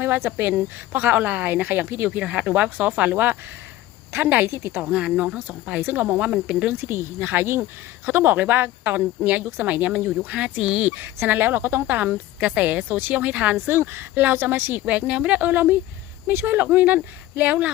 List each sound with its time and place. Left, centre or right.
0.0 s a woman's voice: right
2.1 s a woman's voice: right
4.4 s speech: right
4.9 s a woman's voice: right
6.8 s a woman's voice: right
9.0 s speech: right
10.8 s a woman's voice: right
13.3 s speech: right
13.7 s a woman's voice: right
14.2 s a woman's voice: right
14.8 s speech: right
16.2 s a woman's voice: right